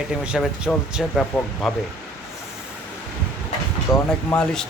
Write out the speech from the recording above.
Item হিসাবে চলছে ব্যাপকভাবে। তো অনেক মাল।